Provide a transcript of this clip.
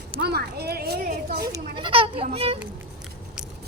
মামা, এর তরফ থেকে মানে তুই আমাকে।